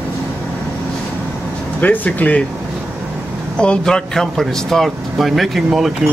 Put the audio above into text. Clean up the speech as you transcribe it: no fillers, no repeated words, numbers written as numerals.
Basically, all drug companies start by making molecules.